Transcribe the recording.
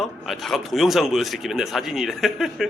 아, 다감 동영상 보여드릴게. 맨날 사진이래.